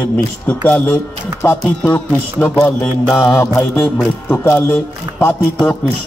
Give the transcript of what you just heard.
মৃত্যুকালে পাপি তো কৃষ্ণ বলে না ভাইরে, মৃত্যুকালে পাপি তো কৃষ্ণ।